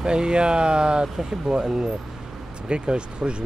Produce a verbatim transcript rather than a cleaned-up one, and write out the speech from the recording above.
فهي تحب أن تبغيك باش تخرج.